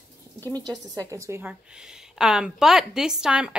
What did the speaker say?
Give me just a second, sweetheart. But this time I